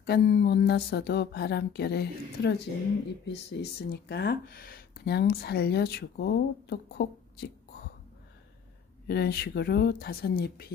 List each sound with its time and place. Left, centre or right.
0.0 s speech: left
9.0 s speech: left